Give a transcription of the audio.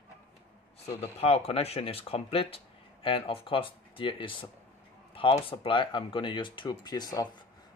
So the power connection is complete, and of course there is power supply. I'm going to use two pieces of